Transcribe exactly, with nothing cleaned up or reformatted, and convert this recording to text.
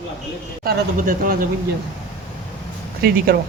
તારા તો બધા તળાજા વહી ગયા છે ખરીદી કરવા.